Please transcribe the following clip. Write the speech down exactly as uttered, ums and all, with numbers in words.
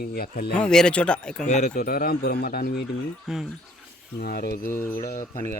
ఎక్కడ? వేరే చోట ఎక్కడ? వేరే చోట రాంపురం మఠాన్ని వీటిని. ఉమ్. ఆ రోజు కూడా పని.